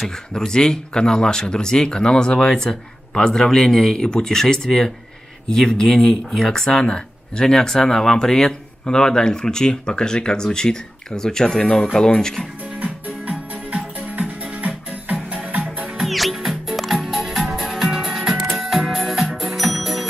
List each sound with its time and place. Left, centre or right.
0.0 s speech: centre
13.3 s music: centre
14.0 s music: right
16.0 s music: centre